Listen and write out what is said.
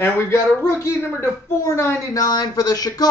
And we've got a rookie number to 499 for the Chicago.